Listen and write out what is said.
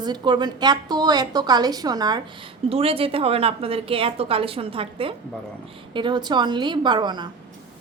Visit করবেন, এত এত কালেকশন, আর দূরে যেতে হবে না আপনাদেরকে এত কালেকশন থাকতে। 12 আনা। এটা হচ্ছে অনলি 12 আনা।